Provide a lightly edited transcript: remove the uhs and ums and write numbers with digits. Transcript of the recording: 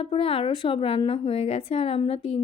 তারপরে আরও সব রান্না হয়ে গেছে। আর আমরা তিন।